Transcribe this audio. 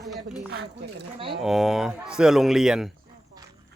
อ๋อ เสื้อโรงเรียน